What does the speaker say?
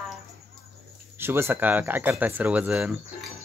शुभ सकाळ. काय करताय सर्वजण?